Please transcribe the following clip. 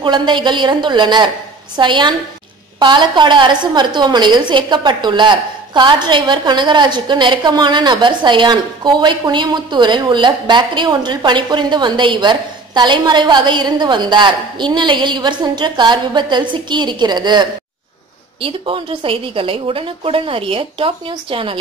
குழந்தைகள் இறந்துள்ளனர். சயான் பாலக்காடு அரசு மருத்துவமனையில் சேர்க்கப்பட்டுள்ளார். கார் டிரைவர் கனகராஜுக்கு நெருக்கமான நபர் சயான். கோவை குனியமுத்தூரில் உள்ள பேக்கரி ஒன்றில் பணிபுரிந்து வந்த இவர் தலைமறைவாக இருந்து வந்தார். இந்நிலையில் இவர் சென்ற கார் விபத்தில் சிக்கியிருக்கிறது. இதுபோன்ற செய்திகளை உடனுக்குடன் அறிய டாப் நியூஸ் சேனலை.